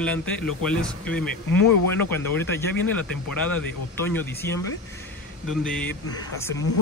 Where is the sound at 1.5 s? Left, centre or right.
Left.